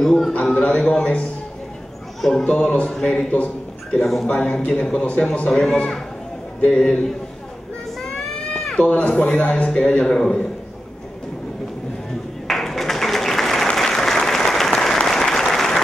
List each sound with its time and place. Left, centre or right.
0.0 s speech: centre
0.3 s speech: centre
2.4 s speech: centre
4.3 s speech: left
8.0 s a sound: centre
8.7 s speech: left
12.4 s a sound: centre
13.7 s applause: centre